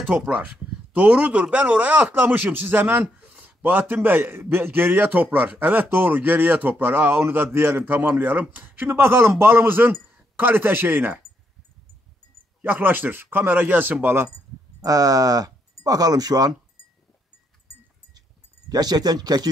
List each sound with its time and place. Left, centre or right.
0.1 s speech: centre
12.6 s speech: right
14.3 s speech: right
18.7 s speech: right